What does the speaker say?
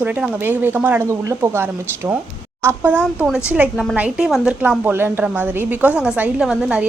சொல்லிட்டு நாங்கள் வேக வேகமாக நடந்து உள்ளே போக ஆரம்பிச்சிட்டோம். அப்போ தான் தோணுச்சு, லைக் நம்ம நைட்டே வந்திருக்கலாம் போலன்ற மாதிரி. Because அங்கே சைடில் வந்து நிறைய.